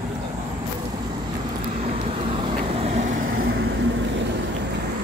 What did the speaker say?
(no speech)